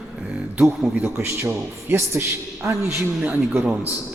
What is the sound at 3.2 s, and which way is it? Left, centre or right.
Speech, right.